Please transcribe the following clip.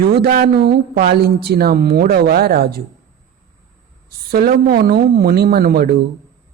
యూదాను పాలించిన మూడవ రాజు. సొలొమోను మునిమనుమడు.